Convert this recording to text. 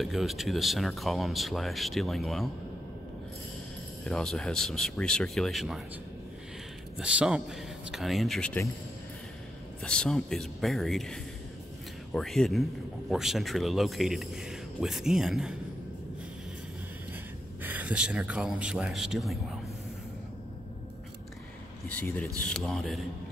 That goes to the center column slash stilling well. It also has some recirculation lines. The sump, it's kind of interesting. The sump is buried or hidden or centrally located within the center column slash stilling well. You see that it's slotted.